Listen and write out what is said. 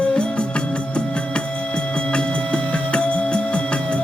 (no speech)